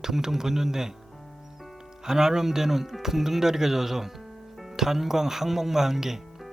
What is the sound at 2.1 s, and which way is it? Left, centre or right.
Speech, centre.